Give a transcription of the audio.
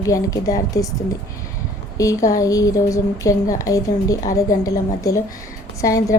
దారితీస్తుంది. ఇక ఈరోజు ముఖ్యంగా 5 నుండి 6 గంటల మధ్యలో సాయంత్రం.